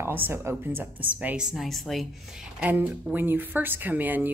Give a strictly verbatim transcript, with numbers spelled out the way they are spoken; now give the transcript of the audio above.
Also opens up the space nicely. And when you first come in, you